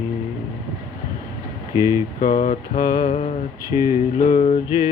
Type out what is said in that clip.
কি কথা ছিল যে।